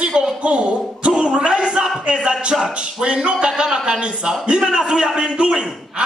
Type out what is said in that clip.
Mzigo mkuu to rise up as a church, kuinuka kama kanisa, even as we have been doing.